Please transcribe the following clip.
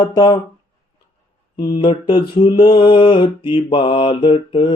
आता लट झुलती बालट.